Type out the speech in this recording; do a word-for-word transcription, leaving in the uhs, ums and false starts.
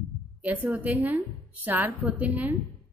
कैसे होते हैं? शार्प होते हैं।